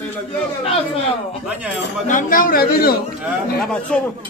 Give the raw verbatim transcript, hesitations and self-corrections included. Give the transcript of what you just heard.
Na ndako na bino. Na basobo.